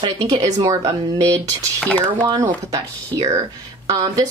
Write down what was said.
But I think it is more of a mid-tier one. We'll put that here. This